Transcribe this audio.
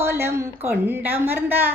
கோலம் கொண்டமர்ந்தார்.